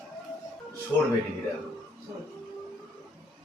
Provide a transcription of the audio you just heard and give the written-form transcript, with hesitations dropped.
সরবে টিভিটা।